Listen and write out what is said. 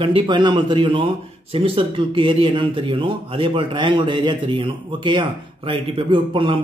கண்டிப்பாக என்ன நம்மளுக்கு தெரியணும்? செமி சர்க்கிளுக்கு ஏரியா என்னன்னு தெரியணும். அதே போல் ட்ரையாங்கிளோட ஏரியா தெரியணும். ஓகேயா? ரைட். இப்போ எப்படி ஒர்க் பண்ணலாம்?